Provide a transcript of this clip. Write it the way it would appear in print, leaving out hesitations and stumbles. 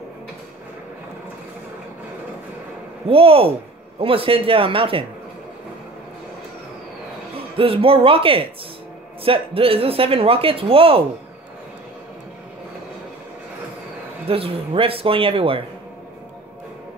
Whoa! Almost hit a mountain. There's more rockets! Is there 7 rockets? Whoa! There's rifts going everywhere.